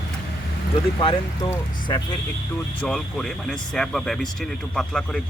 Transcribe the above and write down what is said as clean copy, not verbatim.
যদি পারেন তো স্যাফের একটু জল করে, মানে স্যাপ বা ব্যাভিস্টিন একটু পাতলা করে।